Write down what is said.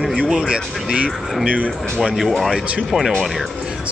You will get the new OneUI 2.0 on here.